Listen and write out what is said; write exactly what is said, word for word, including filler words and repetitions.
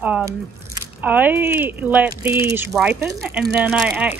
Um, I let these ripen, and then I